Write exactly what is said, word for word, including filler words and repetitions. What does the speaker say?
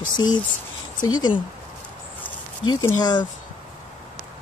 Seeds. So you can you can have.